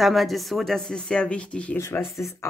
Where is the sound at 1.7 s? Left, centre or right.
Left.